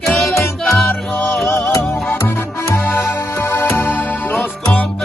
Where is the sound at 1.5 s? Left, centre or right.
Left.